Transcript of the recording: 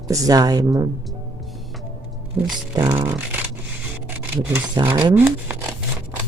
Вирізаємо. Ось так. Вирізаємо.